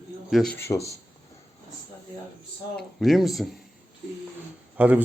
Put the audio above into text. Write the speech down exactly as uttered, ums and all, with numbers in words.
Geçmiş olsun. Hasta değilim. Sağ ol. İyi misin? İyiyim. Hadi.